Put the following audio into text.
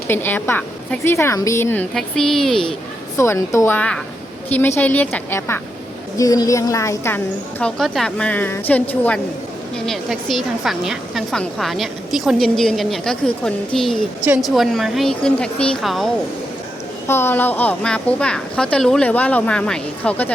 เป็นแอปอะแท็กซี่สนามบิน แท็กซี่ส่วนตัว ที่ไม่ใช่เรียกจากแอปอะยืนเรียงรายกัน เขาก็จะมาเชิญชวนเนี่ยแท็กซี่ทางฝั่งเนี้ยทางฝั่งขวาเนี่ยที่คนยืนยืนกันเนี่ยก็คือคนที่เชิญชวนมาให้ขึ้นแท็กซี่เขา พอเราออกมาปุ๊บอะเขาจะรู้เลยว่าเรามาใหม่เขาก็จะ